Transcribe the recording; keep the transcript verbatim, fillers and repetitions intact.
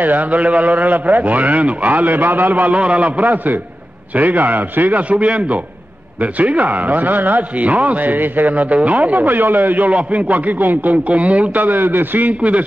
Dándole valor a la frase. Bueno, ah, le va a dar valor a la frase. Siga, siga subiendo. De- siga. No, no, no, si tú me no, sí. dices que no te gusta. yo- No, porque yo, le, yo lo afinco aquí con, con, con multa de, de cinco y de